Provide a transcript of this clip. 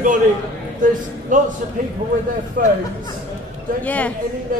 There's lots of people with their phones. Don't take any.